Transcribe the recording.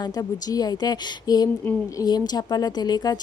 దాంతో బుజ్జి అయితే ఏం చెప్పాలో తెలియక.